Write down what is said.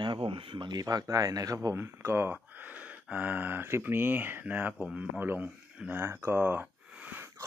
นะครับผมบางทีภาคใต้นะครับผมก็ คลิปนี้นะครับผมเอาลงนะก็